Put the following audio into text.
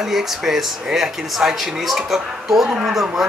AliExpress. É aquele site chinês que tá todo mundo amando.